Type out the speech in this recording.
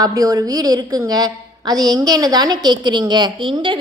அப்படி ஒரு வீடு இருக்குங்க. அது எங்கேன்னு தானே கேட்குறீங்க? இந்த.